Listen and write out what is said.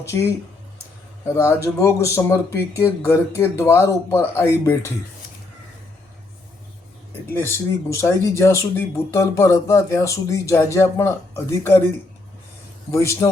પહોંચી રાજભોગ સમર્પી કે ઘર કે દ્વાર ઉપર આવી બેઠી. એટલે શ્રી ગુસાઈજી જ્યાં સુધી ભૂતલ પર હતા ત્યાં સુધી જ્યાં જ્યાં પણ અધિકારી વૈષ્ણવ.